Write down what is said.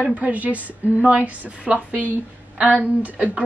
And Prejudice, nice, fluffy and